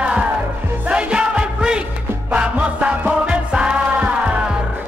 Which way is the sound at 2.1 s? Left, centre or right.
Right.